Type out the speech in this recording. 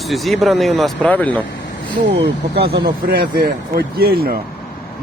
Зібраний у нас, правильно? Ну, показано фрези віддільно.